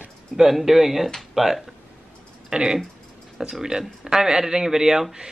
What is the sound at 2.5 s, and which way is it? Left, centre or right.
Speech, centre.